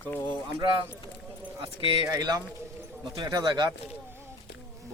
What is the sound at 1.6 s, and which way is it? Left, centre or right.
Speech, right.